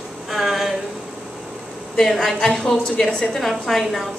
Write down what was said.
And then I hope to get accepted. I'm applying now.